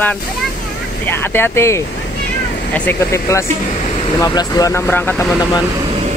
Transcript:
Ya, hati-hati. Eksekutif kelas 1526 berangkat teman-teman.